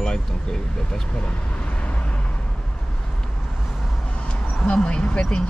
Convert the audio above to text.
Lá então, que ele deve estar esperando. Mamãe já foi atendida.